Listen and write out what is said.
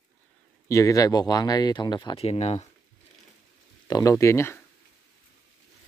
Giờ cái rẫy bỏ hoang này Thông đã phát hiện tôm đầu tiên nhá.